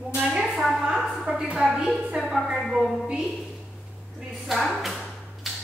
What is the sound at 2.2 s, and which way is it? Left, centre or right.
Speech, centre.